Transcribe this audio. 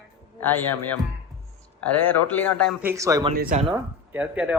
હા, એમ એમ. અરે, રોટલીનો time fix હોય મનીષાનો કે અત્યારે.